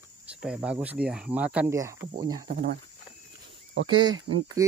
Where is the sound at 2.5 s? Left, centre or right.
Right.